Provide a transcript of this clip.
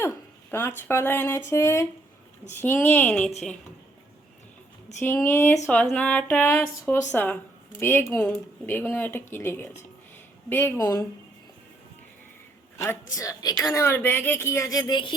কাঁচকলা এনেছে, ঝিঙে এনেছে, ঝিঙে, সজনা ডাঁটা, শসা, বেগুন, বেগুনের একটা কী লেগেছে, বেগুন। আচ্ছা, এখানে আমার ব্যাগে কি আছে দেখি।